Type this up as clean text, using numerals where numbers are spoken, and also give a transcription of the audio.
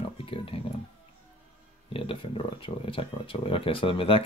Not be good. Hang on. Yeah, defender right surely, attack right surely. Okay, so that